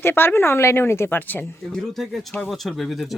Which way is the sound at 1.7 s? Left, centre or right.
Centre.